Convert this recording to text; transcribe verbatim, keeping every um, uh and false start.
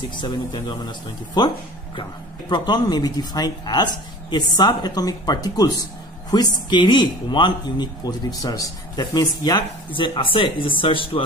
Six seven ten minus twenty four gram. Proton may be defined as a subatomic particles which carry one unit positive charge. That means ইয়াক যে আছে, এই যে চাৰ্জটো।